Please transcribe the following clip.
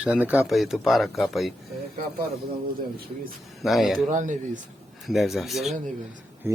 Ще не капає, то пара капає. Та яка пара, Богдан Володимирович, віск. На я. Натуральний віск. Де взявся? Зелений віск.